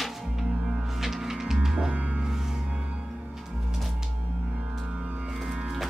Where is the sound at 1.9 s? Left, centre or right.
Right.